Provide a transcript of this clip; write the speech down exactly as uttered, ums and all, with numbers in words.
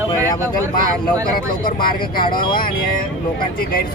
याबद्दल मा- लवकरात लवकर मार्ग काढावा आणि लोकांची गैरसोय.